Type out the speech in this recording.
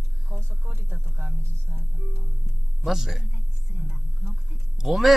高速降りたとか水沢だった。マジで？ごめん。